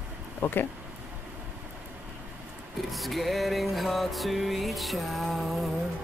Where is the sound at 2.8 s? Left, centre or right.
Centre.